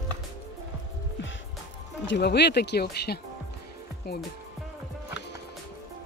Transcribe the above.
Деловые такие вообще. Обе.